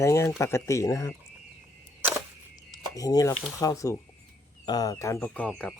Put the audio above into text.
ช้งานปกตินะครับ ทีนี้เราก็เข้าสู่ การประกอบกับ